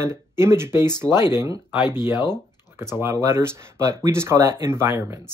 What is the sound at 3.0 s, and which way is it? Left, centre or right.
Speech, right.